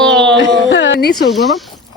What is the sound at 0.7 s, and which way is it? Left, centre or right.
Speech, left.